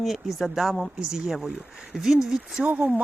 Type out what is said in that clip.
Із Адамом і з Євою. Він від цього.